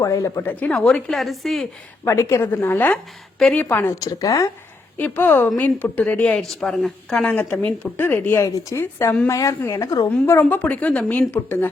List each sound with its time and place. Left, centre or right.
0.0 s a woman's voice: left
0.7 s a woman's voice: centre
1.1 s a woman's voice: centre
2.0 s a woman's voice: left
2.9 s a woman's voice: centre
3.5 s a woman's voice: left
4.0 s speech: left
4.9 s a woman's voice: left
6.4 s a woman's voice: centre
7.3 s a woman's voice: left
8.4 s speech: left
8.8 s a woman's voice: left
10.5 s a woman's voice: left
11.3 s a woman's voice: left